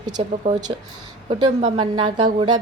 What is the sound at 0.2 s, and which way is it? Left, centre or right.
A woman's voice, right.